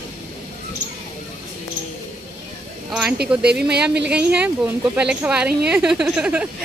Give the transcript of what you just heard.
और आंटी को देवी मैया मिल गई हैं, वो उनको पहले खवा रही हैं।